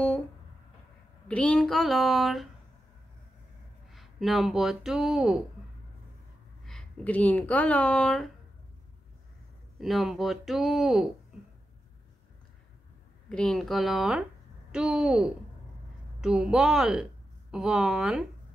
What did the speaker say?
Green color. Number 2. Green color. Number 2. Green color 2. 2 ball. 1.